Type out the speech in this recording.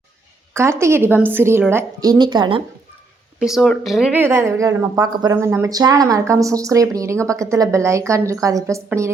கார்த்திகை தீபம் சீரியலோட இன்னைக்கான episode review தான் இந்த வீடியோவில் நம்ம பார்க்க போகிறோங்க. நம்ம சேனலை மறக்காமல் சப்ஸ்கிரைப் பண்ணிடுங்க. பக்கத்தில் பெல் ஐக்கான் இருக்கும், அதை ப்ரெஸ் பண்ணிடுங்க.